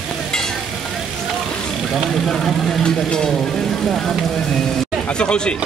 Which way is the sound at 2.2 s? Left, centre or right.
Centre.